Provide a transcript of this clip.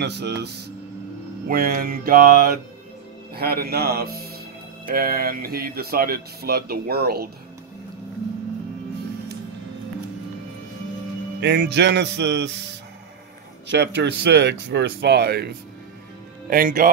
Genesis, when God had enough and he decided to flood the world. In Genesis chapter 6, verse 5, and